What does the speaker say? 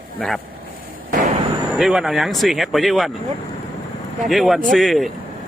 นะครับ ยายอ้วนเอาหยังซื้อเห็ดบ่ยายอ้วน ยายอ้วนซื้อ